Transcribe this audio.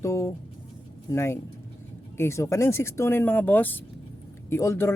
2 9. Okay, so kaning 629 mga boss, i-all draw.